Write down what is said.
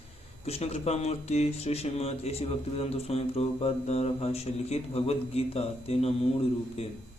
Krishna Kripa Murti Shri Srimad A.C. Bhaktivedanta Swami Prabhupada দ্বারা ভাষ্য লিখিত ভগবদ গীতা তেনা মূল রূপে।